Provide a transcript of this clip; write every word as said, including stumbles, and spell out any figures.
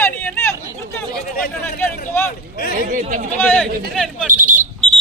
நீ என்ன குறுக்க குறுக்க மாட்டேனா கேளு, இங்க வா. இங்க வா, ஏய், என்ன நிப்பாட்டு.